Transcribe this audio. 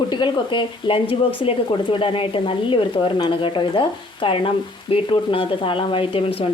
കുട്ടികൾക്കൊക്കെ ലഞ്ച് ബോക്സിലേക്ക് കൊടുത്തുവിടാനായിട്ട് നല്ലൊരു തോരനാണ് കേട്ടോ ഇത്. കാരണം ബീട്രൂട്ടിനകത്ത് ധാരാളം വൈറ്റമിൻസ് ഉണ്ട്.